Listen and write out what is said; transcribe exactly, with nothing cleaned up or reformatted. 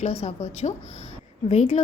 Loss అవ్వచ్చు. Weight loss.